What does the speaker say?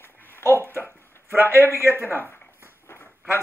Opptatt. Fra evigheten av. Han